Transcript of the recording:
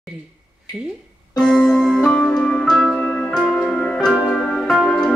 3, 4.